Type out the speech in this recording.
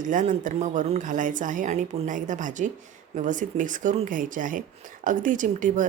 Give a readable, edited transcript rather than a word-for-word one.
शिजल्यानंतर मग वरून घालायचं आहे आणि पुन्हा एकदा भाजी व्यवस्थित मिक्स करून घ्यायची आहे. अगदी चिमटीभर.